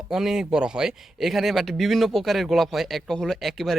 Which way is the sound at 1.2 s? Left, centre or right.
Centre.